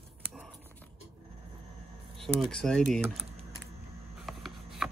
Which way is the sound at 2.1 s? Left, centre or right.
Centre.